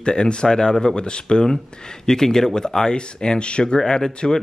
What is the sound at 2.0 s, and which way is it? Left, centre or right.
Speech, centre.